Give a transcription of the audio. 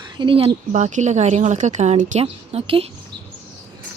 ഇനി ഞാൻ ബാക്കിയുള്ള കാര്യങ്ങളൊക്കെ കാണിക്കാം. ഓക്കെ.